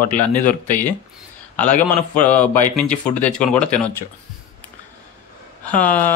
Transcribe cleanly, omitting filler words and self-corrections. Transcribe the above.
అన్నీ దొరుకుతాయి. అలాగే మనం బయట నుంచి ఫుడ్ తెచ్చుకొని కూడా తినొచ్చు.